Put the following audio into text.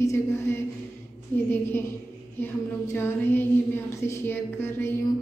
जगह है। ये देखें, ये हम लोग जा रहे हैं, ये मैं आपसे शेयर कर रही हूँ।